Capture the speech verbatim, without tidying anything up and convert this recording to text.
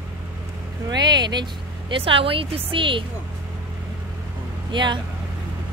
Great. That's why I want you to see. Yeah.